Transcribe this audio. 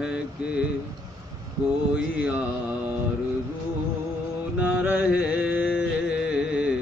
है कि कोई आरज़ू न रहे।